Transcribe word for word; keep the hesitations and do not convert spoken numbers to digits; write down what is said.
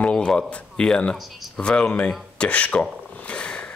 Omlouvat jen velmi těžko.